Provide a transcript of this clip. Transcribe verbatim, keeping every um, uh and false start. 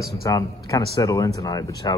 Some time to kind of settle in tonight, but how